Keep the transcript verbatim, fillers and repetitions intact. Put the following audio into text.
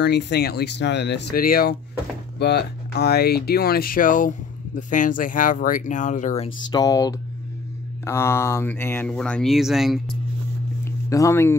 Or anything, at least not in this video, but I do want to show the fans I have right now that are installed, um, and what I'm using. The humming.